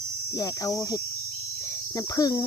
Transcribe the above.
แยกเอาเห็ด น้ำผึ้ง